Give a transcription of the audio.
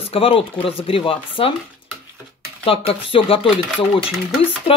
Сковородку разогреваться, так как все готовится очень быстро.